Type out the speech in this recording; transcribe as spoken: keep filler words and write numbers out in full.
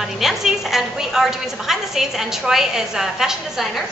Naughty Nancy's, and we are doing some behind the scenes, and Troy is a fashion designer.